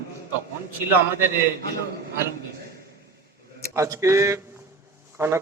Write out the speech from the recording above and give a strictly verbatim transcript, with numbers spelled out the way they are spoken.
তখন ছিল আমাদের এ, ছিল আলমগীর। আজকে খানা।